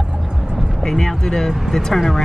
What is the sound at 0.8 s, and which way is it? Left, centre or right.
Speech, centre.